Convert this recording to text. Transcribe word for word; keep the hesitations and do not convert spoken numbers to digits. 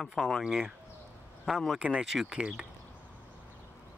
I'm following you. I'm looking at you, kid.